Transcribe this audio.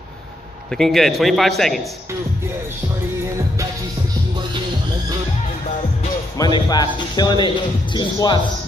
Looking good, 25 seconds. Monday class, killing it. 2 squats.